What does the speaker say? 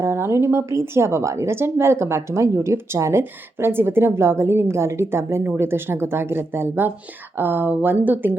ನಾನು ನಿಮ್ಮ ಪ್ರೀತಿಯ Bhavani Rajan. Welcome back to my YouTube channel. Friends, ಇವತ್ತಿನ ವ್ಲಾಗಲ್ಲಿ ನಿಮ್ಗೆ ಆಲ್ರೆಡಿ ತಮ್ನೇಲ್ ನೋಡಿದ ತಕ್ಷಣ ಗೊತ್ತಾಗಿರುತ್ತೆ ಅಲ್ವಾ, ಒಂದು ತಿಂಗಳ.